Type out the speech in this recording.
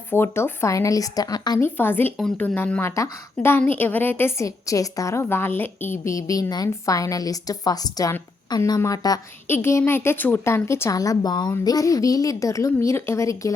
Photo finalist అని ఫజిల్ ఉంటుందన్నమాట. దాన్ని ఎవరైతే సెట్ చేస్తారో వాళ్ళే ఈ BB9 finalist first అన్నమాట. ఈ గేమ్ అయితే చూడటానికి చాలా బాగుంది. మరి వీళ్ళిద్దరిలో మీరు ఎవరికి